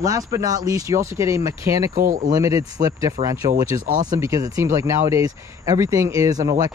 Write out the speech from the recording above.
Last but not least, you also get a mechanical limited slip differential, which is awesome because it seems like nowadays everything is an